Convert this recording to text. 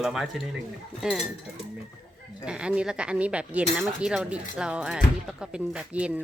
ลไม้ชนิดหนึ่งเนี่ย เออ แต่เป็นเม็ด อ่ะอันนี้แล้วก็อันนี้แบบเย็นนะเมื่อกี้เรา dip แล้วก็เป็นแบบเย็น